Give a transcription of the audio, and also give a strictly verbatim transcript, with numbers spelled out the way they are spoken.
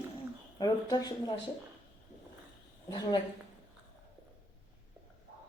রোদটা সুন্দর আসে, ভালো লাগে।